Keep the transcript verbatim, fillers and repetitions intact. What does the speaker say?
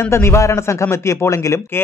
ദുരന്ത നിവാരണ സംഘം എത്തിയപ്പോഴെങ്കിലും.